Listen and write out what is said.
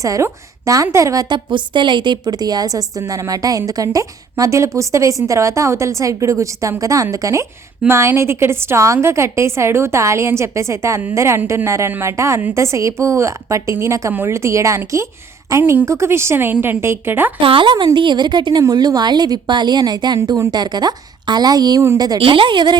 దాని తర్వాత పుస్తలు అయితే ఇప్పుడు తీయాల్సి వస్తుంది అనమాట. ఎందుకంటే మధ్యలో పుస్త వేసిన తర్వాత అవతల సైడ్ కూడా గుచ్చుతాం కదా, అందుకని మా ఆయన అయితే ఇక్కడ స్ట్రాంగ్గా కట్టేశాడు తాళి అని చెప్పేసి అయితే అందరు అంటున్నారనమాట. అంతసేపు పట్టింది నాకు ఆ ముళ్ళు తీయడానికి. అండ్ ఇంకొక విషయం ఏంటంటే ఇక్కడ చాలా మంది ఎవరు కట్టిన ముళ్ళు వాళ్ళే విప్పాలి అని అయితే అంటూ ఉంటారు కదా, అలా ఏం ఉండదు. ఇలా ఎవరైతే